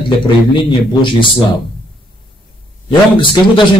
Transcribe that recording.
Для проявления Божьей славы. Я вам скажу даже.